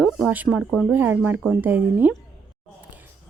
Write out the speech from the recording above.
Wash ಮಾಡಿಕೊಂಡು add ಮಾಡ್ಕೊತಾ ಇದ್ದೀನಿ.